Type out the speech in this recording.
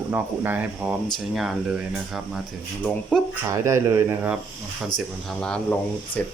นอกกุในให้พร้อมใช้งานเลยนะครับ มาถึงลงปุ๊บขายได้เลยนะครับคอนเซ็ปต์ของทางร้านลงเสร็จ